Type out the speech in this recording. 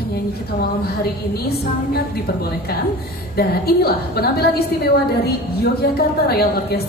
Penyanyi kita malam hari ini sangat diperbolehkan. Dan inilah penampilan istimewa dari Yogyakarta Royal Orchestra.